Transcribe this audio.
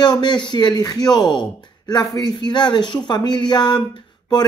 Leo Messi eligió la felicidad de su familia por